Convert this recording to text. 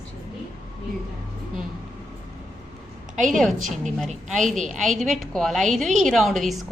ఐదే వచ్చింది. మరి ఐదే, ఐదు పెట్టుకోవాలి. ఐదు ఈ రౌండ్ తీసుకో.